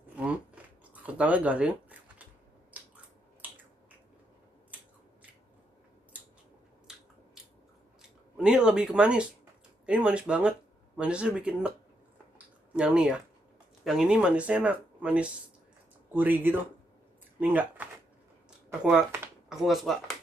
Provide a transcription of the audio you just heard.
Kentangnya garing. Ini lebih ke manis. Ini manis banget. Manisnya bikin enek. Yang ini ya. Yang ini manisnya enak, manis gurih gitu. Ini enggak. Aku nggak suka.